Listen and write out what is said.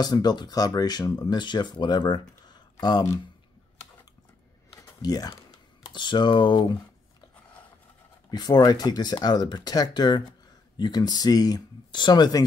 Custom built with collaboration of MSCHF, whatever. Yeah. So before I take this out of the protector, you can see some of the things.